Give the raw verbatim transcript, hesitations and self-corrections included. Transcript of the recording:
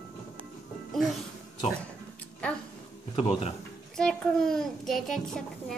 Co? A. Jak to bylo teda? To jako dědeček.